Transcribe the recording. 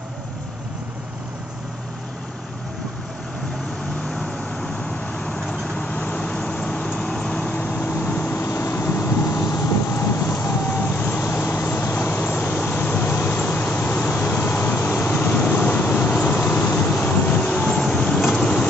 (no speech)